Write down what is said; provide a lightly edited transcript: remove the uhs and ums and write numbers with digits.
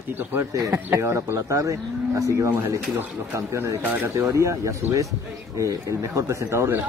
Tito Fuerte llega ahora por la tarde, así que vamos a elegir los campeones de cada categoría y a su vez el mejor presentador de las